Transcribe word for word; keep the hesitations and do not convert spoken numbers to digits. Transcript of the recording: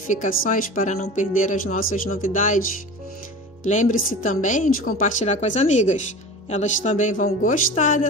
Notificações para não perder as nossas novidades. Lembre-se também de compartilhar com as amigas. Elas também vão gostar.